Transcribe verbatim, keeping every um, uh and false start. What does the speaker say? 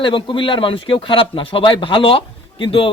এবং কুমিল্লার মানুষ কেউ খারাপ না, সবাই ভালো, কিন্তু।